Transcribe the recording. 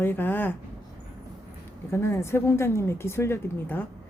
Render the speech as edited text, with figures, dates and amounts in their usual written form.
저희가 이거는 세공장님의 기술력입니다.